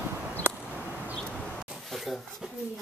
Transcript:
Okay.